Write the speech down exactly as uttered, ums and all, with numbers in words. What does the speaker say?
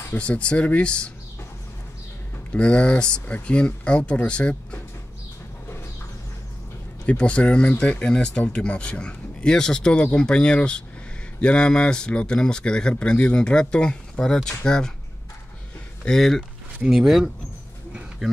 Reset Service. Le das aquí en Auto Reset y posteriormente en esta última opción. Y eso es todo, compañeros. Ya nada más lo tenemos que dejar prendido un rato para checar el nivel.